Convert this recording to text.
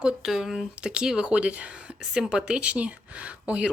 От такі виходять симпатичні огірочки.